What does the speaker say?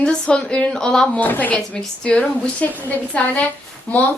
Şimdi son ürün olan monta geçmek istiyorum. Bu şekilde bir tane mont.